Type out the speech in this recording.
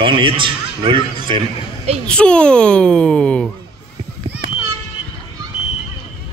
1 0 5. So.